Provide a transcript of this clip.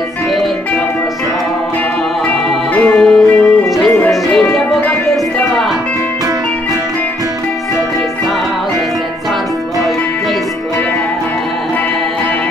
Зверь пошел. В честь рождения богатырского сотрясалось царство иудейское.